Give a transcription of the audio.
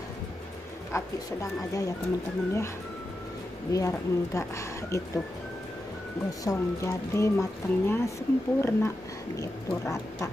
Api sedang aja ya teman-teman ya, biar enggak itu gosong, jadi matangnya sempurna gitu, rata.